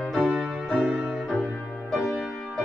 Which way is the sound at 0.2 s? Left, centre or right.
Right.